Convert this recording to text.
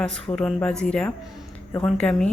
পাঁচফোড়ন বা জিরা। এখনকে আমি।